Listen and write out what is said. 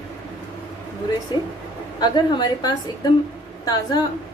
बुरे से। अगर हमारे पास एकदम ताज़ा